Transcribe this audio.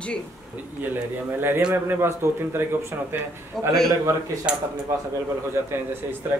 जी। ये लहरिया में अपने पास 2-3 तरह के ऑप्शन होते हैं, अलग अलग वर्क के साथ अपने पास अवेलेबल हो जाते हैं। जैसे इस तरह।